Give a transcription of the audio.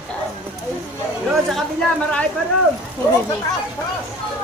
Doon sa kabila, marami pa ron.